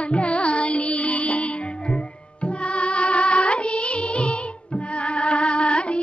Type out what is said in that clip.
లాలి. లాలి.